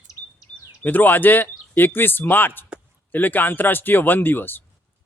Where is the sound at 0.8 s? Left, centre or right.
Left.